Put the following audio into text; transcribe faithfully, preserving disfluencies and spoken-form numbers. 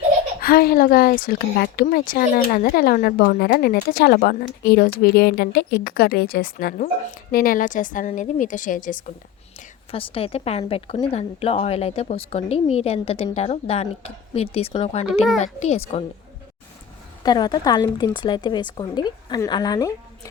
Hi hello guys, welcome back to my channel. అందరూ ఎలా ఉన్నారు? బాగున్నారా? నేనైతే చాలా బాగున్నాను. ఈరోజు వీడియో ఏంటంటే ఎగ్ కర్రీ చేస్తున్నాను. నేను ఎలా చేస్తాను అనేది మీతో షేర్ చేసుకుంటాను. ఫస్ట్ అయితే ప్యాన్ పెట్టుకుని దాంట్లో ఆయిల్ అయితే పోసుకోండి. మీరు ఎంత తింటారో దానికి మీరు తీసుకున్న క్వాంటిటీని బట్టి వేసుకోండి. తర్వాత తాలింపు దినుసులు అయితే వేసుకోండి. అండ్ అలానే.